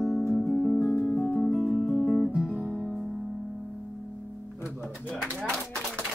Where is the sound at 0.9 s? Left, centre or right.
Left; by 2.3 s centre.